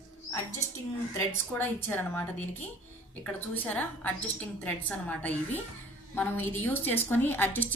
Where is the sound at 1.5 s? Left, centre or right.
Centre.